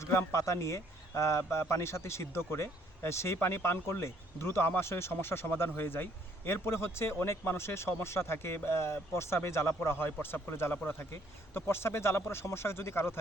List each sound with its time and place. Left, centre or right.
0.0 s a man's voice: left